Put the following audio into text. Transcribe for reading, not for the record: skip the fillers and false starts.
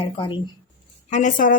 કરી અને સરસ.